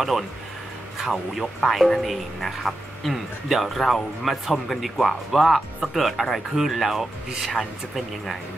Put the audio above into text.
โดน เขายกไปนั่นเองนะครับ เดี๋ยวเรามาชมกันดีกว่าว่าจะเกิดอะไรขึ้นแล้วดิฉันจะเป็นยังไง